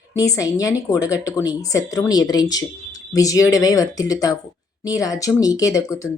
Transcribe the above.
నీ సైన్యాన్ని కూడగట్టుకుని శత్రువుని ఎదిరించు. విజయుడివై వర్ధిల్లుతావు. నీ రాజ్యం నీకే దక్కుతుంది.